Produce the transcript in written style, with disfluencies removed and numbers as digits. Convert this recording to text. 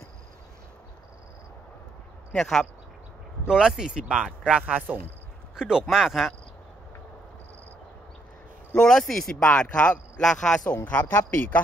เนี่ยครับ โลละ40 บาท ราคาส่งคือดกมากฮะ โลละ40 บาทครับ ราคาส่งครับ ถ้าปีกก็